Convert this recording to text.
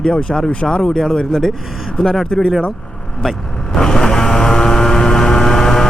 ഉഷാർ ഉഷാർ വീഡിയോകൾ വരുന്നുണ്ട്. അപ്പോൾ നേരെ അടുത്തൊരു വീഡിയോ കാണാം. ബൈ.